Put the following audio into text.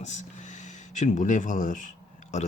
Şimdi bu levhalar